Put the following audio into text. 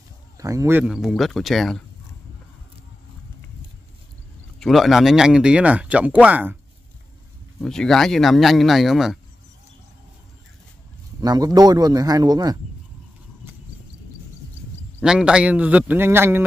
Thái Nguyên là vùng đất của chè. Chú Lợi làm nhanh nhanh một tí này, chậm quá. Chị gái chị làm nhanh như này cơ mà. Làm gấp đôi luôn rồi, hai luống này. Nhanh tay giật nó nhanh nhanh.